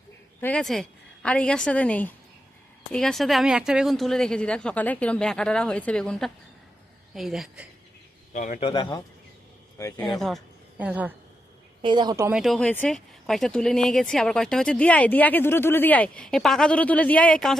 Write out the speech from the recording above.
হয়ে গেছে। আর এই গাছটাতে নেই, এই গাছটাতে আমি একটা বেগুন তুলে রেখেছি। দেখ সকালে কিরম ব্যাঁকাটারা হয়েছে বেগুনটা, এই দেখ। টমেটো দেখো হয়েছে। এনে ধর, এনে ধর। এই দেখো টমেটো হয়েছে, কয়েকটা তুলে নিয়ে গেছি, আবার কয়েকটা হয়েছে। দিয়াই দিয়াকে দুটো তুলে দিয়াই, এই পাকা দুটো তুলে দিয়াই, এই কাঁচা।